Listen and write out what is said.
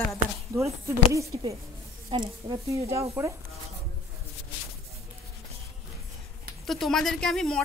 দাঁড়া দাঁড়া, ধরে তুই ধরিস টিপে। এনে এবার তুইও যা উপরে। তো তোমাদেরকে আমি।